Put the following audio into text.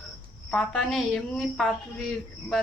পাতা নেই, এমনি পাতুরির বা।